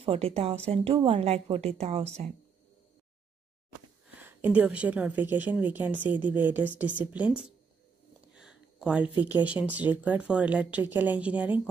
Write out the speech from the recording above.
40,000 to 1,40,000. In the official notification, we can see the various disciplines, qualifications required for electrical engineering.